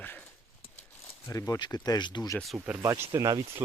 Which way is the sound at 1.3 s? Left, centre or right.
Left.